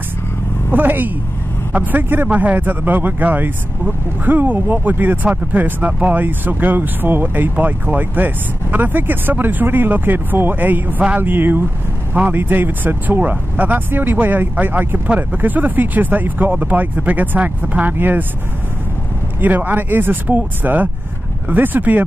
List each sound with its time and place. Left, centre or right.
0.7 s speech: right
19.4 s speech: right